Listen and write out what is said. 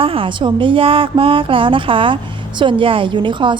หาชมได้ยากมากแล้วนะคะ ส่วนใหญ่อยู่ในคอ